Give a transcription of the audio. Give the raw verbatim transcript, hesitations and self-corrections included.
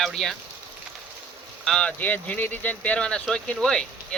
આવડિયા. આ જે ઝીણી ડિઝાઇન પહેરવાના શોખીન હોય એ.